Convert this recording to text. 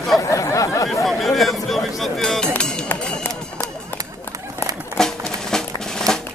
Viel Familie und so mit Matthias.